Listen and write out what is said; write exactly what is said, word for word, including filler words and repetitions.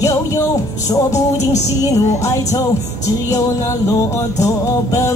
悠悠，说不尽喜怒哀愁，只有那骆驼奔。